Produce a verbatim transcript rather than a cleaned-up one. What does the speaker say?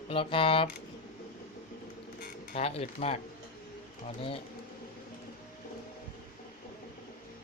แล้วครับ ขาอึดมาก ตอนนี้